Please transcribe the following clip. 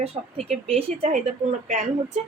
সব থেকে বেশি চাহিদাপূর্ণ প্যান হচ্ছে।